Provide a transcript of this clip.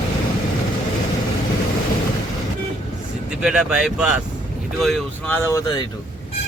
Siddipet bypass ఇటు ఉస్మానాబాద్ పోతుంది ఇటు.